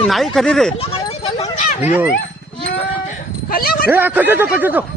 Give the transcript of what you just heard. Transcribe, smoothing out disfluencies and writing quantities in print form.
ನಾಯಿ ಕರೀರಿ. ಅಯ್ಯೋ, ಏ, ಕಚ್ಚು ಕಚ್ಚು.